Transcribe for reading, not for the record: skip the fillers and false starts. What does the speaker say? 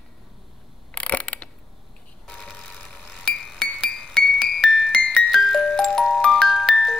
(no speech)